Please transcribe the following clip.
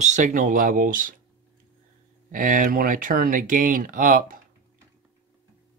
Signal levels, and when I turn the gain up,